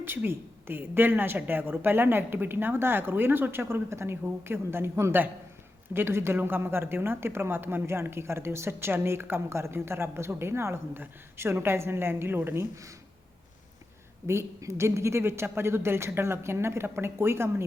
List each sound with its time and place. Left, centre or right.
0.0 s a woman's voice: right
14.3 s a woman's voice: right